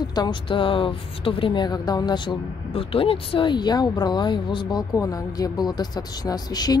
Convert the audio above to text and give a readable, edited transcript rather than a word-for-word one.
Потому что в то время, когда он начал бутониться, я убрала его с балкона, где было достаточно освещения.